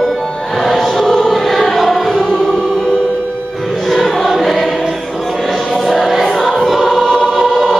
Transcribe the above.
Un jour n'importe où, je promets que j'y serai sans faute.